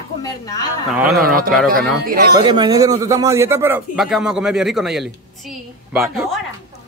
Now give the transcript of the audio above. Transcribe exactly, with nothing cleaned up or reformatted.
Comer nada. No, no, no, claro que no. Porque imagínense, nosotros estamos a dieta, pero va que vamos a comer bien rico, Nayeli. Sí. Va. Ahora.